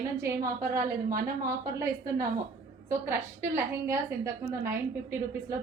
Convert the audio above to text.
నుంచి ఏం ఆఫర్ రాలేదు, మనం ఆఫర్లో ఇస్తున్నాము. సో క్రష్డ్ లెహెంగాస్ ఇంతకుముందు 950 రూపీస్లో.